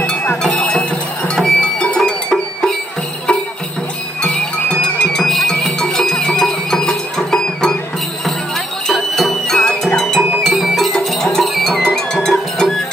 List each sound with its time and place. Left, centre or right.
0.0 s cowbell: centre
1.3 s music: centre
4.2 s music: centre
8.8 s music: centre